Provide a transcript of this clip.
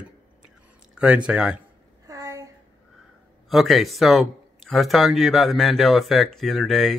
Go ahead and say hi. Hi. Okay, so I was talking to you about the Mandela Effect the other day,